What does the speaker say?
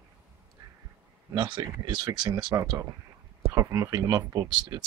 Nothing is fixing this laptop. Apart from I think the motherboard, it's